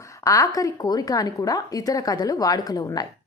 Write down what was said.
ఆఖరి కోరిక అని కూడా ఇతర కథలు వాడుకలో ఉన్నాయి.